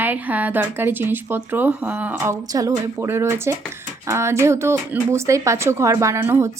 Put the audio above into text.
মায়ের দরকারি জিনিসপত্র অগোছালো হয়ে পড়ে রয়েছে। যেহেতু বুঝতেই পারছো ঘর বানানো হচ্ছে।